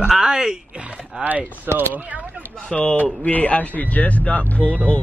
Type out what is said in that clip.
Alright, so we actually just got pulled over.